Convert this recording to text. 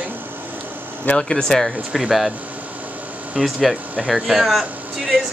Yeah, look at his hair. It's pretty bad. He needs to get a haircut. Yeah, 2 days.